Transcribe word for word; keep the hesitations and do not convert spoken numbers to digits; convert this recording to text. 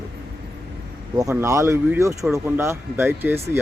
ఒక నాలుగు వీడియోస్ చూడకుండా దయచేసి.